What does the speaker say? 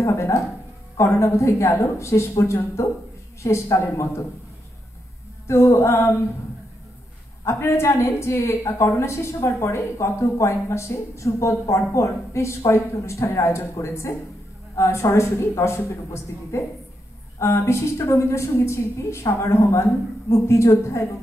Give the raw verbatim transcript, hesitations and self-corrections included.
হবে না, করোনা বোধহয় গেল শেষ পর্যন্ত, শেষকালের মতো। তো আপনারা জানেন যে করোনা শেষ হবার পরে গত কয়েক মাসে ধ্রুপদ পরপর বেশ কয়েকটি অনুষ্ঠানের আয়োজন করেছে সরাসরি দর্শকের উপস্থিতিতে। বিশিষ্ট রবীন্দ্রসঙ্গীত শিল্পী শামা রহমান, মুক্তিযোদ্ধা এবং